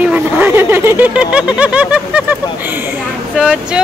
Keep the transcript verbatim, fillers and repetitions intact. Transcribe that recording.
बनाए। सोचो।